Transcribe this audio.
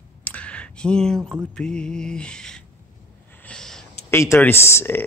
Here would be 8:30.